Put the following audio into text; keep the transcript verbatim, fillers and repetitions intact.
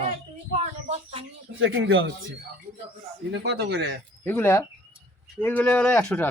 Checking দেওয়া হচ্ছে। এগুলো কত করে? এগুলা এগুলো হলো একশো টাকা।